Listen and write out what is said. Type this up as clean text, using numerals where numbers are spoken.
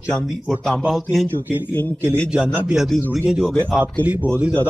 चांदी और तांबा होती हैं, जो कि इनके लिए जानना बेहद ही जरूरी है, जो अगर आपके लिए बहुत ही ज्यादा।